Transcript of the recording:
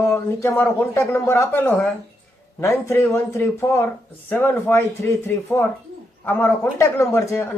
નીચે મારો contact number આપેલો છે, 9313475334. આ મારો કોન્ટેક્ટ નંબર છે.